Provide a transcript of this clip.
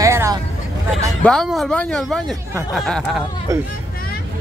Vamos al baño, al baño.